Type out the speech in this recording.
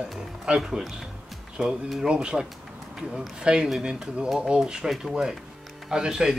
outwards. So they're almost like, you know, failing into the hole straight away. As I say,